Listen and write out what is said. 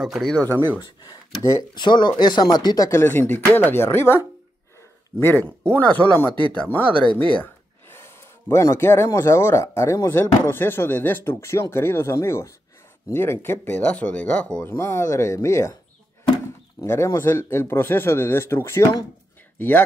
Queridos amigos, de solo esa matita que les indiqué, la de arriba, miren, una sola matita, madre mía. Bueno, ¿qué haremos ahora? Haremos el proceso de destrucción, queridos amigos. Miren qué pedazo de gajos, madre mía. Haremos el proceso de destrucción. Y ya.